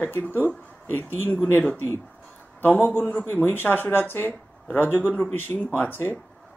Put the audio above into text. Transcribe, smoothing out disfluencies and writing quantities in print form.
কিন্তু এই তিন গুণের অতীত। তমগুণরূপী মহিষাসুর আছে, রজগুণরূপী সিংহ আছে।